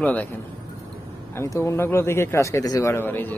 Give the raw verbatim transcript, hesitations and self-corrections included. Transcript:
দেখেন, আমি তো ওড়নাগুলো দেখে ক্রাশ খাইতেছি বারে বারে। এই যে।